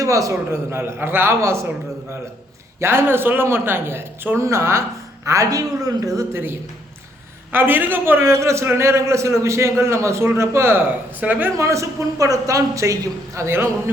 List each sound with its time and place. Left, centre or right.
0.0 s a man's voice: right
0.5 s a man's voice: right
2.8 s a man's voice: right
6.3 s a man's voice: right
11.5 s a man's voice: right